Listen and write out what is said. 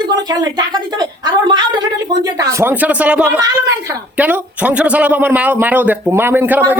কোনো খেয়াল নেই, টাকা দিতে হবে। আর ওর মাও daily daily phone দিয়ে টাকা। সংসার চালাবো আমার। মা মেন খারাপ। কেন সংসার চালাবো? আমার মা মারাও দেখবো, মা মেন খারাপ।